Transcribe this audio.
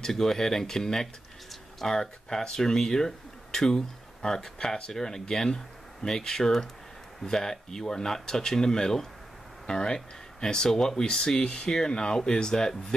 To go ahead and connect our capacimeter to our capacitor, and again, make sure that you are not touching the metal. All right, and so what we see here now is that